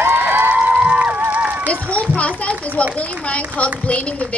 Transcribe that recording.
This whole process is what William Ryan called blaming the victim.